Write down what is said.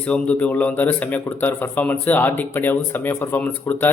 சிவம் துபே உள்ள வந்தார், செம்மையாக கொடுத்தாரு பர்ஃபார்மன்ஸ். ஹார்திக் பாண்டியாவும் செம்மையாக பர்ஃபார்மன்ஸ் கொடுத்தாரு.